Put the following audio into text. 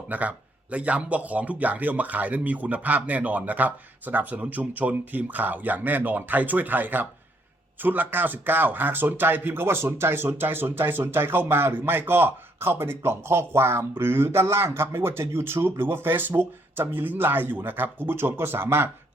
นะครับ และย้ำว่าของทุกอย่างที่เอามาขายนั้นมีคุณภาพแน่นอนนะครับ สนับสนุนชุมชนทีมข่าวอย่างแน่นอนไทยช่วยไทยครับ ชุดละ 99 หากสนใจพิมพ์คำว่าสนใจสนใจสนใจสนใจเข้ามา หรือไม่ก็เข้าไปในกล่องข้อความหรือด้านล่างครับ ไม่ว่าจะ YouTube หรือว่า Facebook จะมีลิงก์ไลน์อยู่นะครับ คุณผู้ชมก็สามารถ